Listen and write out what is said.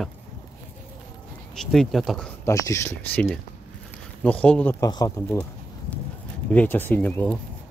4 дня так дожди шли сильные. Но холодно, прохладно было. Ветер сильный был.